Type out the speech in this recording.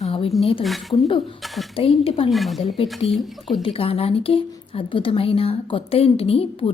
ఆవిడనే తలుచుకుంటూ కొత్త ఇంటి పనులు మొదలుపెట్టి కొద్ది కాలానికే అద్భుతమైన కొత్త ఇంటిని.